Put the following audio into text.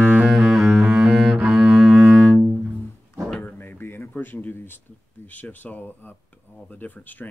Wherever it may be. And of course you can do these shifts all up all the different strings.